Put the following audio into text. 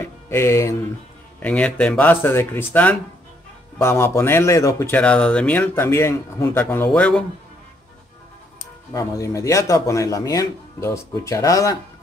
En este envase de cristal vamos a ponerle 2 cucharadas de miel también junto con los huevos. Vamos de inmediato a poner la miel, 2 cucharadas.